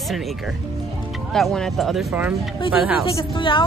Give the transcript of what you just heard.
An acre. That one at the other farm by the house.